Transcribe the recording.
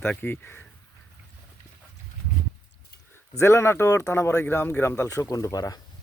থাকি। জেলা নাটোর, থানা বড়াইগ্রাম, গ্রাম তালসো, কুন্ডুপাড়া।